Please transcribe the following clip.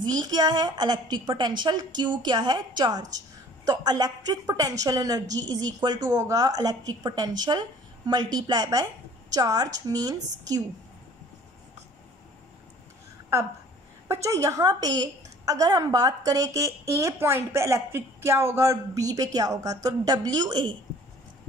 V क्या है? Electric potential, Q क्या है? चार्ज। तो electric potential energy is equal to होगा electric potential multiply by charge means Q। अब बच्चों यहाँ पे अगर हम बात करें कि ए पॉइंट पे इलेक्ट्रिक क्या होगा और बी पे क्या होगा, तो WA।